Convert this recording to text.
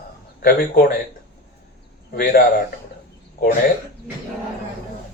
कवी कोण आहेत? वीरा राठोड. कोण आहेत?